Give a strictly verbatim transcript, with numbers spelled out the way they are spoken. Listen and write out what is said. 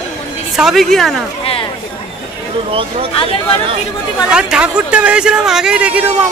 সাবিকিয়ানা। হ্যাঁ, আগের বারও তিরুপতি। আর ঠাকুরটা ভেবেছিলাম আগেই রেখে দেবো।